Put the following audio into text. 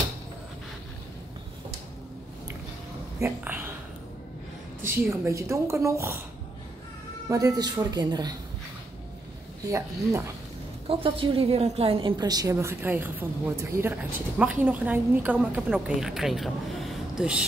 Ja. Het is hier een beetje donker nog. Maar dit is voor de kinderen. Ja, nou. Ik hoop dat jullie weer een kleine impressie hebben gekregen van hoe het er hier eruit ziet. Ik mag hier nog een eind niet komen, maar ik heb een oké gekregen. Dus.